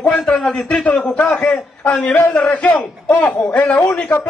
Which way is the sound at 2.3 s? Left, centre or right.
Left.